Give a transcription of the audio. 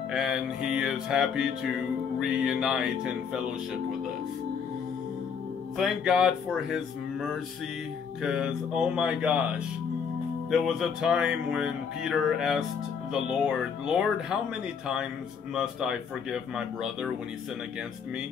And he is happy to reunite and fellowship with us. Thank God for his mercy, because, oh my gosh, there was a time when Peter asked the Lord, "Lord, how many times must I forgive my brother when he sinned against me?"